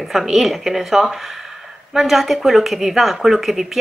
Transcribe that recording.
in famiglia, che ne so, mangiate quello che vi va, quello che vi piace.